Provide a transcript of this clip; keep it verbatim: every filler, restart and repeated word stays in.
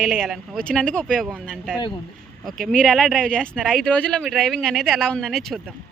వేయాలనుకున్నా వచ్చినందుకు ఉపయోగం ఉందంటారు. ఉపయోగం ఉంది. ఓకే, మీరు ఎలా డ్రైవ్ చేస్తున్నారు? ఐదు రోజుల్లో మీ డ్రైవింగ్ అనేది ఎలా ఉందనేది చూద్దాం.